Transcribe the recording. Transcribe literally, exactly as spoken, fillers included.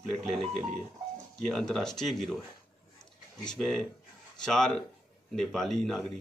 Plate लेने के लिए। ये अंतर्राष्ट्रीय गिरोह है, जिसमें चार नेपाली नागरिक।